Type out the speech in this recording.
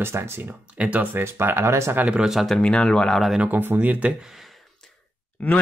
Está en chino. Entonces, a la hora de sacarle provecho al terminal o a la hora de no confundirte, no